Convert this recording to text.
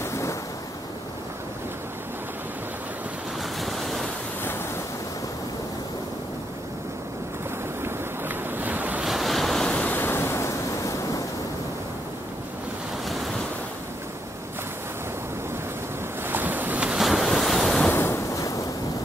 (no speech)